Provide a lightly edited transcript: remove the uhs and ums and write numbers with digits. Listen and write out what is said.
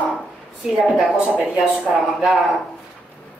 1.500 παιδιά στο Σκαραμαγκά.